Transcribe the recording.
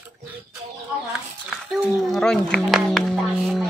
Ronju.